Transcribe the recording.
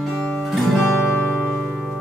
(no speech)